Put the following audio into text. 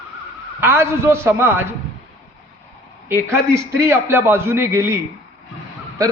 आज जो समाज एखादी स्त्री आपल्या बाजूने गेली तर.